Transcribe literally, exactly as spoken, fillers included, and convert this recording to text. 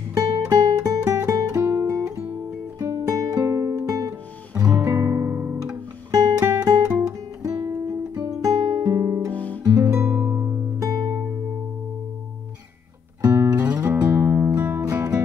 (no speech)